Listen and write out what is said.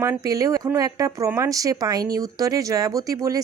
পেলেও এখনও একটা প্রমাণ সে পায়নি। উত্তরে জয়াবতী বলে।